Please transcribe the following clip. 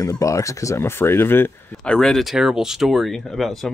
In the box because I'm afraid of it. I read a terrible story about some.